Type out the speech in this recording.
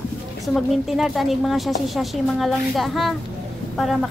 So magmintinar tanig mga shashi-shashi, mga langga, ha, para.